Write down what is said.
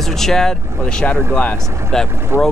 Chad or the shattered glass that broke.